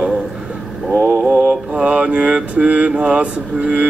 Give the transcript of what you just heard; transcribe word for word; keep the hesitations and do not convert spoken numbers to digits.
O Panie, Ty nas